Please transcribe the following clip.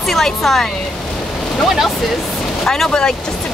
Lights on. No one else is. I know, but like just to.